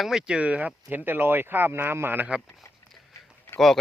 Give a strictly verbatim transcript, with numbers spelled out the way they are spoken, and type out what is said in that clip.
ยังไม่เจอครับ เห็นแต่ลอยข้ามน้ำมานะครับ ก็